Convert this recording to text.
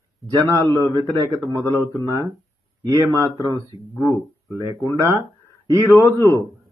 జనాల్లో వ్యతిరేకత మొదలవుతున్నా ఏమాత్రం సిగ్గు లేకుండా ఈరోజు.